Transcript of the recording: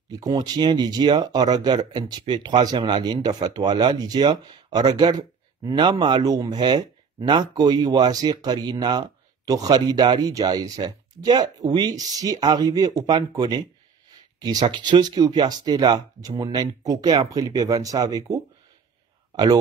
Li kontign, li dir, اور اگر, enn tipe trwaziem lalinn dan fatwa la, li dir, اور اگر نہ معلوم ہے، نہ کوئی واضح قرینہ، تو خریداری جائز ہے۔ Dir, wi, si arive ou pa'nn kone ki sa kiksoz ki ou pe aste la, dimoun la inn kokin, apre li pe vann sa avek ou, alor,